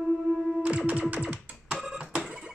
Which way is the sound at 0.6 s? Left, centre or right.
Right.